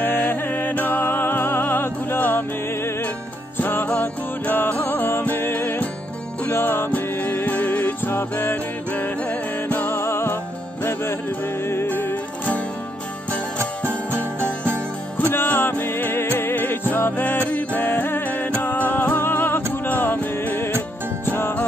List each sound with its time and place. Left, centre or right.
0.0 s music: left
3.5 s music: left
6.9 s music: left
13.6 s music: right
15.1 s music: left